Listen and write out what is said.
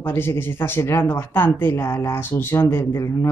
Parece que se está acelerando bastante la asunción de los nuevos.